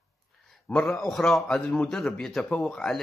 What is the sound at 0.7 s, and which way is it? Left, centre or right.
Speech, left.